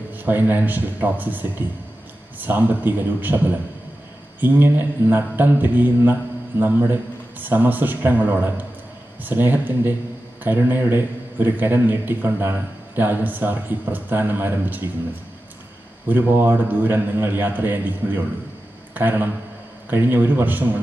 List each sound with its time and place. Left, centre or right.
0.1 s a man's voice: right
16.1 s a man's voice: right